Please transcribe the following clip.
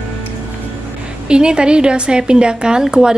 Ini tadi udah saya pindahkan ke wadah.